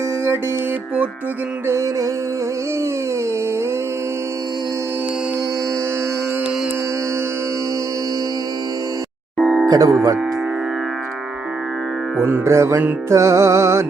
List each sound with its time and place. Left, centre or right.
1.7 s music: right
9.4 s music: centre
9.6 s speech: right
12.2 s music: right
13.1 s music: right